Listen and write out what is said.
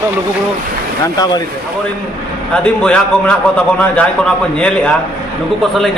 ᱞᱩᱜᱩᱵᱩᱨᱩ ᱜᱷᱟᱱᱴᱟ ᱵᱟᱲᱤ ᱛᱮ᱾ ᱟᱵᱚᱨᱮᱱ ᱟᱹᱫᱤᱢ ᱵᱚᱭᱦᱟ ᱠᱚ ᱢᱮᱱᱟᱜ ᱠᱚ ᱛᱟᱵᱚᱱᱟ, ᱡᱟᱦᱟᱸᱭ ᱠᱚ ᱱᱚᱣᱟ ᱠᱚ ᱧᱮᱞᱮᱜᱼᱟ, ᱱᱩᱠᱩ ᱠᱚ ᱥᱟᱞᱟᱜ।